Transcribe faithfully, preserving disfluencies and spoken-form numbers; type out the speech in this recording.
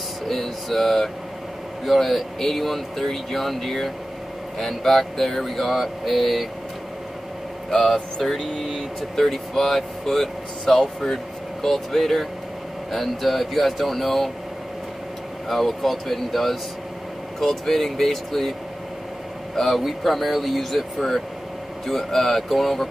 Is uh, we got a eighty-one thirty John Deere, and back there we got a uh, thirty to thirty-five foot Salford cultivator. And uh, if you guys don't know uh, what cultivating does, cultivating basically, uh, we primarily use it for doing uh, going over